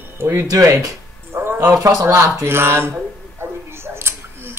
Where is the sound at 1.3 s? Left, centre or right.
Right.